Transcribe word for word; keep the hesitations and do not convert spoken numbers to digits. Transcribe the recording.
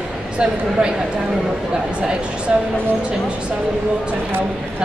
So then we can break that down and look at that. Is that extracellular water, intracellular water, how